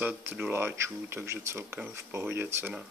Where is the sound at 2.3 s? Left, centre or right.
Right.